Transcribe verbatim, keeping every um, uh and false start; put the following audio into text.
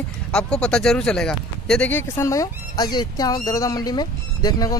आपको पता जरूर चलेगा। ये देखिए किसान भाइयों, आज ये इतनी आवक दरौदा मंडी में देखने को।